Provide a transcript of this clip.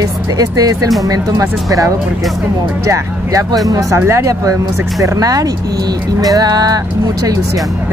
Este es el momento más esperado porque es como ya podemos hablar, ya podemos externar y me da mucha ilusión.